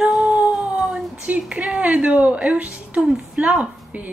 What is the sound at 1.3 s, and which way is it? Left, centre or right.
A woman's voice, right.